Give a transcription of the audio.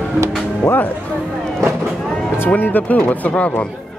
What? It's Winnie the Pooh. What's the problem?